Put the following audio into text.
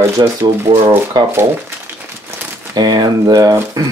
I just will borrow a couple, and